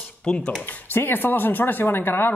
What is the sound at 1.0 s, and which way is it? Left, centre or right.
Speech, left.